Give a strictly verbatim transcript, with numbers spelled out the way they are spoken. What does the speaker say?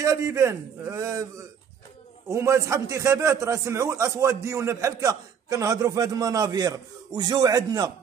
يا بيبان آه، هما أصحاب انتخابات راه سمعوا الأصوات ديالنا بحال هكا كنهضروا في هاد المنابر وجاو عندنا.